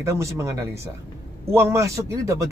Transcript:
Kita mesti menganalisa. Uang masuk ini dapat.